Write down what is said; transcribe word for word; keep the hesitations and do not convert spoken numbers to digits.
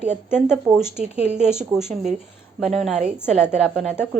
अत्यंत पौष्टिक, हेल्दी अशी कोशिंबीर बनवणार आहे. चला तर आपण आता.